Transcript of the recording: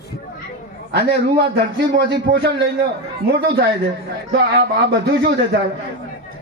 અને રૂ આ ધરતીમાંથી પોષણ લઈને મોટું થાય છે. તો આ બધું શું છે તાર?